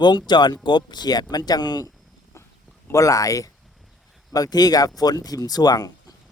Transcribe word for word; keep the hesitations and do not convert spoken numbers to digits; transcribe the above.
วงจรกบเขียดมันจังบ่หลาย บางทีก็ฝนถิ่มช่วง